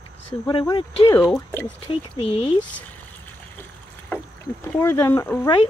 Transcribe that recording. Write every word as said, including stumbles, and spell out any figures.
So what I want to do is take these and pour them right